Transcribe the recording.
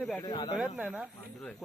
कळत नाही ना.